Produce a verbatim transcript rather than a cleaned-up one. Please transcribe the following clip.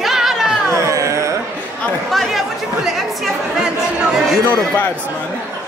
Yeah. But yeah, what do you call it? M C F events, you know. You know the vibes, man.